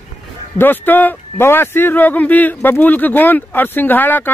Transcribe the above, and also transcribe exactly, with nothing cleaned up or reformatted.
दोस्तों, बवासीर रोग में भी बबूल के गोंद और सिंघाड़ा का।